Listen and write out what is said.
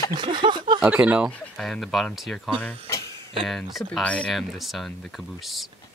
Okay, no. I am the bottom tier Connor, and I am the sun, the caboose.